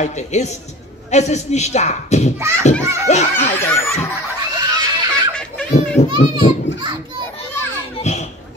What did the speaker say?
Ist, es ist nicht da.